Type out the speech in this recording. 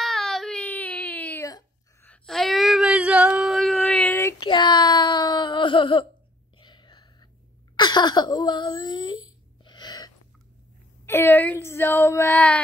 Mommy! I hurt myself going to cow. Ow, Mommy. It hurts so bad.